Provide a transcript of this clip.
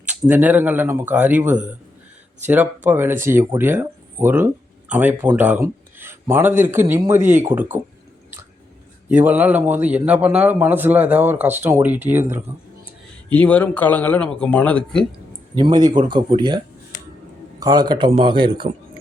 இந்த நேரங்களில் நமக்கு அறிவு சிறப்பாக வேலை செய்யக்கூடிய ஒரு அமைப்பு உண்டாகும். மனதிற்கு நிம்மதியை கொடுக்கும். இவ்வளவு நாள் நம்ம வந்து என்ன பண்ணாலும் மனசில் ஏதாவது ஒரு கஷ்டம் ஓடிக்கிட்டே இருந்திருக்கும். இனி வரும் காலங்களில் நமக்கு மனதுக்கு நிம்மதி கொடுக்கக்கூடிய காலகட்டமாக இருக்கும்.